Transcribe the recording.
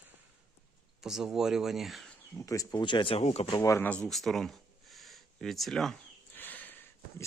Позаварювані. Ну, то есть, получается, голка проварена з двох сторон від ціля. І